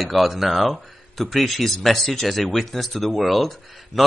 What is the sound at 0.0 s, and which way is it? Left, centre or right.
Speech, centre.